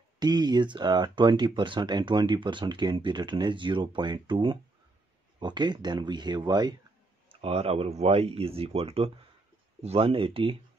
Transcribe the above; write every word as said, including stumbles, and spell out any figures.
T is uh, twenty percent and twenty percent can be written as zero point two. Okay, then we have y, or our y is equal to one eighty.